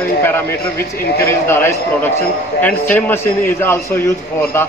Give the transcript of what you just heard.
Parameter which increase the rice production, and same machine is also used for the